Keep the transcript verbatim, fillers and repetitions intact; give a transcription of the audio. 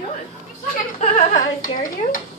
I scared you?